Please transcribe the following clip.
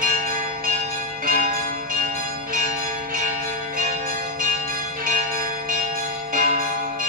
(no speech)